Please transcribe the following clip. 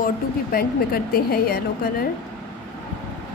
मोटू की पैंट में करते हैं येलो कलर।